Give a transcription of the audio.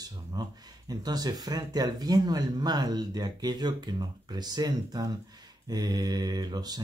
¿No? Entonces, frente al bien o el mal de aquello que nos presentan los